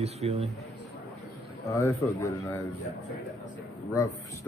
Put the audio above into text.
Feeling? I felt good tonight. It was a rough.